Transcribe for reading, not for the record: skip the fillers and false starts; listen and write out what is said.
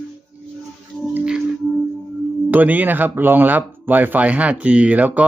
ตัวนี้นะครับรองรับ Wi-Fi 5G แล้วก็